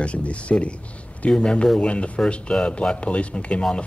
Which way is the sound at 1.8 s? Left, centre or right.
Left.